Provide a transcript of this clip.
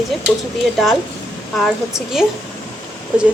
এই যে কচু দিয়ে ডাল, আর হচ্ছে গিয়ে ওই যে।